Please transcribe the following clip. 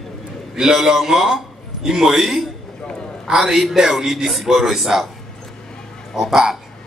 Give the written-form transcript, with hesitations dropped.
Iloloŋo, imoi, arai ideun idis iboro isau. Opal.